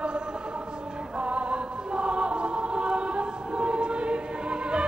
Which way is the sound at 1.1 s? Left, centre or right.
Right.